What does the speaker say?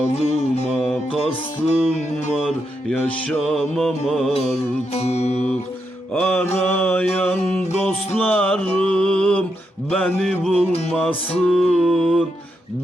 Canıma kastım var, yaşamam artık. Arayan dostlarım beni bulmasın.